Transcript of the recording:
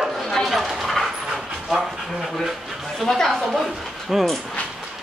うん。